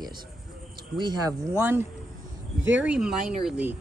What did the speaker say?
We have one very minor leak.